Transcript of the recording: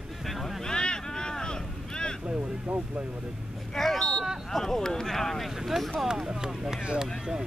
Don't play with it. Don't play with it. Oh. Good call. That's what I'm saying.